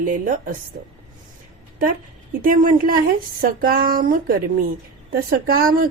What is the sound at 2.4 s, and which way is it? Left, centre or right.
A woman's voice, right.